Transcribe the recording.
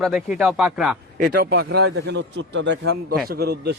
আমরা দেখি এটাও পাকড়া। এটাও পাখরায়, দেখেন ওর চুটটা দেখান দর্শকের উদ্দেশ্যে।